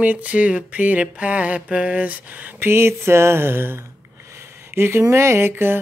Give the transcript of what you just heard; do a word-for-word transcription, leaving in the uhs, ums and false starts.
Me to Peter Piper's Pizza. You can make a